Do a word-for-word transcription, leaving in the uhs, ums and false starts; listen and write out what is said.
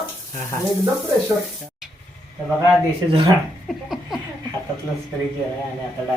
हा, हा. एकदम प्रेशर. तर बघा, देशी जुगाड, हातातलं स्प्रे केलाय आणि आता.